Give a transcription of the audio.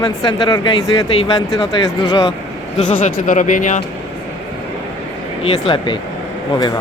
Center organizuje te eventy, no to jest dużo, dużo rzeczy do robienia i jest lepiej, mówię wam.